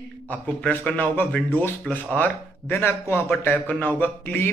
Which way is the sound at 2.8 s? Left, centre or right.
Left.